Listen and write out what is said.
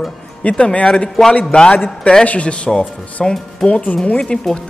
E também a área de qualidade e testes de software. São pontos muito importantes.